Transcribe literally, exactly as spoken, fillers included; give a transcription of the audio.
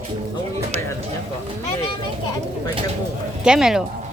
เอางี้ไปอันนี้ก่อน แม่แม่แม่แกะอันนี้ ไปแค่โมง แกะไหมลูก